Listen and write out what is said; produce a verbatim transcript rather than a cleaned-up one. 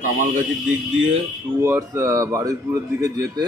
কামালগাজির দিক দিয়ে টুয়ার্ডস বারুইপুরের দিকে যেতে।